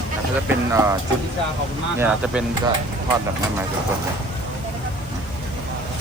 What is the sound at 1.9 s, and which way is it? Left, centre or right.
Speech, centre.